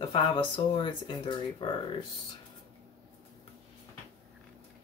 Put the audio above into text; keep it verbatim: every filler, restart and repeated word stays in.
The Five of Swords in the reverse.